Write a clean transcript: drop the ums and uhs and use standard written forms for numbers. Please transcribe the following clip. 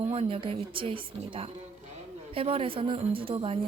공원역에 위치해 있습니다. 페벌에서는 음주도 많이.